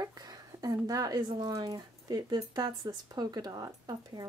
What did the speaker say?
And that is along, that's this polka dot up here.